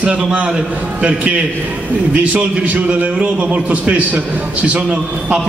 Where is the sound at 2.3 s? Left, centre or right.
Right.